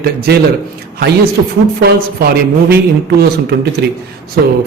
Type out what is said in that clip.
Jailer highest footfalls for a movie in 2023. So.